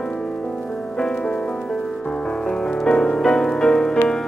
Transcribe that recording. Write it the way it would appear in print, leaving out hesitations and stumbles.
(no speech)